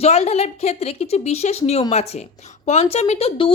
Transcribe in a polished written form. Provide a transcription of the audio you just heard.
জল ঢালার ক্ষেত্রে কিছু বিশেষ নিয়ম আছে। পঞ্চামৃত।